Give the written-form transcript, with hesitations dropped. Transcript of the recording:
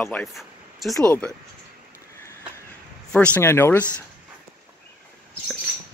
Life. Just a little bit. First thing I notice,